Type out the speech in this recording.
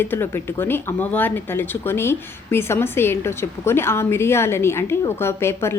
చేతిలో పెట్టుకొని అమ్మవారిని తలుచుకొని మీ సమస్య ఏంటో చెప్పుకొని ఆ మిరియాలని అంటే ఒక పేపర్.